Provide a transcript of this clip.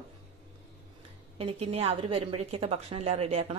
എനിക്കിനി അവർ വരുമ്പോഴേക്കൊക്കെ ഭക്ഷണം എല്ലാം റെഡിയാക്കണം.